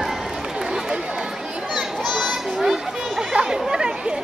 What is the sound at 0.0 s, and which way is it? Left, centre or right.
Run, centre.